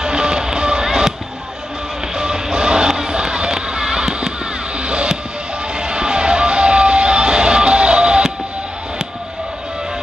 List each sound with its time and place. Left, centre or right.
0.0 s music: centre
2.1 s music: centre